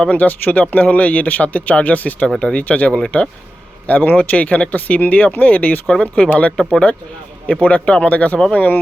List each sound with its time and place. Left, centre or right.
0.1 s a man's voice: left
5.9 s a man's voice: centre
6.6 s speech: centre
7.4 s a man's voice: left